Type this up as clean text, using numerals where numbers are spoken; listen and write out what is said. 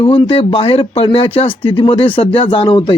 होऊन ते बाहेर पडण्याच्या स्थितीमध्ये सध्या जाणवत आहे.